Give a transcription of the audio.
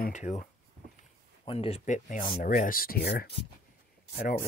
To. One just bit me on the wrist here. I don't